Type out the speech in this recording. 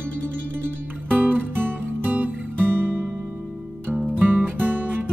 (no speech)